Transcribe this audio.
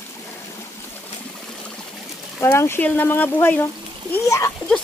Parang shell na mga buhay, no? Yeah! Diyos.